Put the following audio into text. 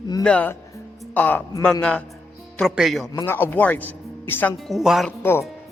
Na mga tropeyo, mga awards, isang kwarto.